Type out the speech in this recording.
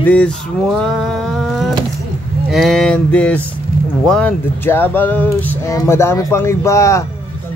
This one and this one, the Jabalos, and madami pang iba.